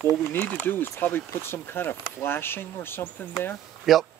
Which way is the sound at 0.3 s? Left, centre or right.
Left.